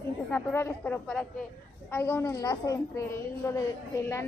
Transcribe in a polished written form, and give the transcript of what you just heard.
Tintes naturales, pero para que haya un enlace entre el hilo de lana.